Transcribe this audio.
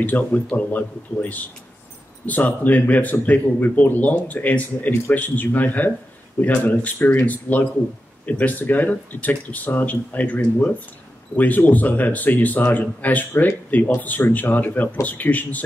Dealt with by the local police. This afternoon we have some people we've brought along to answer any questions you may have. We have an experienced local investigator, Detective Sergeant Adrian Worth. We also have Senior Sergeant Ash Gregg, the officer in charge of our prosecution